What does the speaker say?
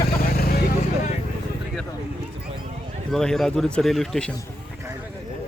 हे बघा, हे राजुरीचं रेल्वे स्टेशन.